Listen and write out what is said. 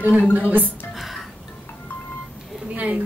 Don't know, I'm nervous. And